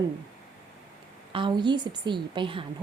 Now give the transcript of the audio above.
1 เอา 24 ไปหาร